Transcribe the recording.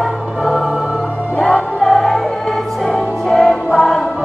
Nhận lễ hy sinh trên bàn.